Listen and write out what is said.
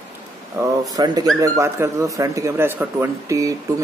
और फ्रंट कैमरे की बात करते हैं तो फ्रंट कैमरा इसका 22।